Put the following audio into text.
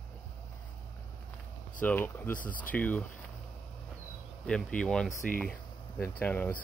So this is two MP1C antennas.